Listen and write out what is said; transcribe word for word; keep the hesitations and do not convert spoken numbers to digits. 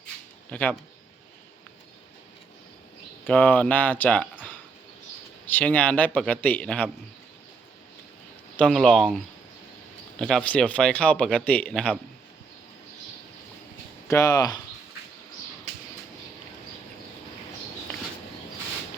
นะครับ ก็น่าจะใช้งานได้ปกตินะครับ ต้องลองนะครับ เสียบไฟเข้าปกตินะครับ ก็